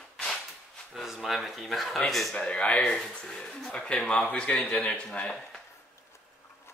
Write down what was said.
This is my Mickey Mouse. You did better. I can see it. Okay, Mom, who's getting dinner tonight?